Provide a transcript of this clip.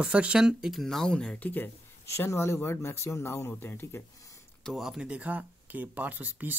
Perfection एक noun है, ठीक है। शन वाले word maximum noun होते हैं, ठीक है। तो आपने देखा कि parts of speech.